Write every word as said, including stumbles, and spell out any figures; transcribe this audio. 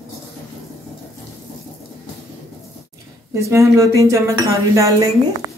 इसमें हम दो तीन चम्मच पानी डाल लेंगे।